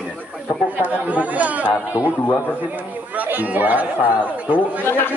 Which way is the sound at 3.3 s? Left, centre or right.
Right.